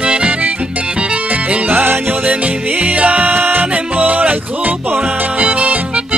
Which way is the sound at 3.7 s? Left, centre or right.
Right.